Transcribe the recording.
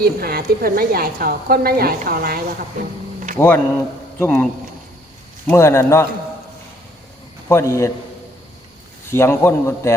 25ที่เพิ่นมาใหญ่เขาคนมาใหญ่เขาหลายบ่ครับปู่ อ้วนจุ่มเมื่อนั้นเนาะพอดีเสียงคนแต